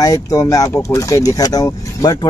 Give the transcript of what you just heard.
Mic तो मैं आपको खोल के दिखाता हूँ, बट।